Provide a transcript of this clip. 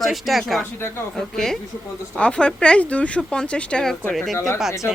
টাকা। ওকে, offer price 250 টাকা করে দেখতে পাচ্ছেন।